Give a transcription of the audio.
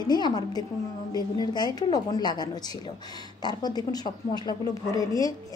আমার দেখুন বেগুনের গায়ে একটু লবণ লাগানো ছিল। তারপর দেখুন সব মশলাগুলো ভরে নিয়ে।